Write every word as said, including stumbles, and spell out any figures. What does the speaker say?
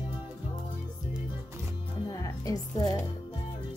And that is the